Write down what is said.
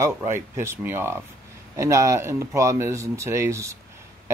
Outright pissed me off. And the problem is, in today's